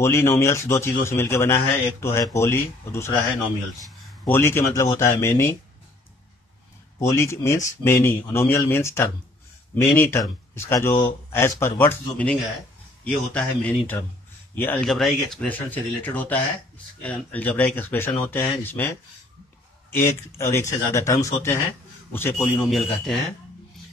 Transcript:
Polynomials दो चीज़ों से मिलकर बना है, एक तो है पोली और दूसरा है नोमियल्स। पोली के मतलब होता है many, poly means many और nomial means term, many term. इसका जो as per words जो मीनिंग है ये होता है मेनी टर्म। ये अलजेब्राइक एक्सप्रेशन से रिलेटेड होता है। अलजेब्राइक एक्सप्रेशन होते हैं जिसमें एक और एक से ज़्यादा टर्म्स होते हैं, उसे पोलिनोमियल कहते हैं।